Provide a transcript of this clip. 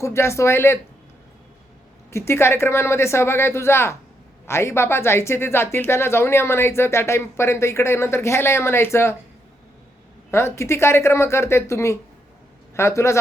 खूप जास्त व्हायलेत. किती कार्यक्रमांमध्ये सहभाग आहे तुझा? आई बाबा जायचे ते जातील, त्यांना जाऊन या म्हणायचं, त्या टाईमपर्यंत इकडे नंतर घ्यायला या म्हणायचं. हां, किती कार्यक्रम करतेत तुम्ही? हां, तुला.